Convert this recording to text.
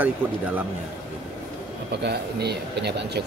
Ikut di dalamnya. Gitu. Apakah ini pernyataan Jokowi?